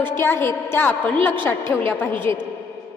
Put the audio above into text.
गोष्टी आहेत त्या आपण लक्षात ठेवल्या पाहिजेत.